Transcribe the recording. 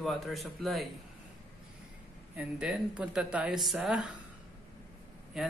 Water supply. And then, punta tayo sa yan.